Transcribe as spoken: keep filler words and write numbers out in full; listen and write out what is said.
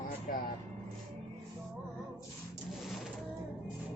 อากาศ